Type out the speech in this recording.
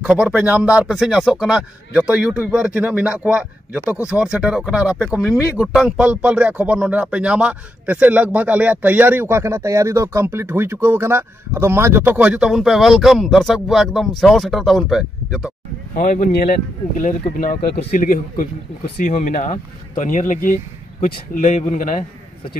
ᱠᱷᱚᱵᱚᱨ ᱯᱮ ᱧᱟᱢ ᱮᱫᱟ᱾ ᱟᱨ ᱯᱟᱥᱮᱡ ᱟᱥᱚᱜ ᱠᱟᱱᱟ ᱡᱚᱛᱚ ᱤᱭᱩᱴᱩᱵᱟᱨ ᱛᱤᱱᱟᱹᱜ ᱢᱮᱱᱟᱜ ᱠᱚᱣᱟ ᱡᱚᱛᱚ ᱠᱚ ᱥᱚᱦᱚᱨ ᱥᱮᱴᱮᱨᱚᱜ ᱠᱟᱱᱟ ᱟᱨ ᱟᱯᱮ ᱠᱚ ᱢᱤᱢᱤᱫ ᱜᱚᱴᱟᱝ ᱯᱟᱞ ᱯᱟᱞ ᱨᱮᱭᱟᱜ ᱠᱷᱚᱵᱚᱨ ᱱᱚᱰᱮᱱᱟᱜ ᱯᱮ ᱧᱟᱢᱟ᱾ ᱯᱟᱥᱮᱡ ᱞᱟᱜᱽᱵᱷᱟᱜᱽ ᱟᱞᱮᱭᱟᱜ ᱛᱮᱭᱟᱨᱤ ᱚᱠᱟ ᱠᱟᱱᱟ, ᱛᱮᱭᱟᱨᱤ ᱫᱚ ᱠᱚᱢᱯᱞᱤᱴ ᱦᱩᱭ ᱪᱩᱠᱟᱹᱣ ᱠᱟᱱᱟ᱾ ᱟᱫᱚ ᱢᱟ ᱡᱚᱛᱚ ᱠᱚ ᱦᱤᱡᱩᱜ ᱛᱟᱵᱚᱱ ᱯᱮ, welcome ᱫᱚᱨᱥᱚᱠ ᱵᱚ ᱮᱠᱫᱚᱢ ᱥᱚᱦᱚᱨ ᱥᱮᱴᱮᱨ ᱛᱟᱵᱚᱱ ᱯᱮ ᱡᱚᱛᱚ᱾ ᱱᱚᱜᱼᱚᱭ ᱵᱚᱱ ᱧᱮᱞᱮᱫ ᱜᱮᱞᱟᱨᱤ ᱠᱚ ᱵᱮᱱᱟᱣ ᱟᱠᱟᱫ, ᱠᱩᱨᱥᱤ ᱞᱟᱹᱜᱤᱫ ᱠᱩᱨᱥᱤ ᱦᱚᱸ ᱢᱮᱱᱟᱜᱼᱟ᱾ ᱛᱚ ᱱᱤᱭᱟᱹ ᱞᱟᱹᱜᱤᱫ ᱠᱩᱪ ᱞᱟᱹᱭ ᱟᱵᱚᱱ ᱠᱟᱱᱟᱭ ᱥᱚᱪᱤᱵᱽ᱾